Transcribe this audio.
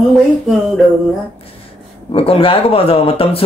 Không biết đường nữa. Mà con gái có bao giờ mà tâm sự?